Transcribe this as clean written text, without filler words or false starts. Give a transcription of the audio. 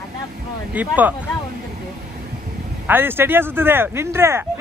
இப்போ அது ஸ்டெடியா சுத்துதே, நின்று.